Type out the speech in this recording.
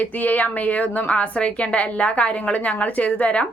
എത്തിയെ അമ്മയെ ഒന്നും ആശ്രയിക്കേണ്ട, എല്ലാ കാര്യങ്ങളും ഞങ്ങൾ ചെയ്തു തരാം.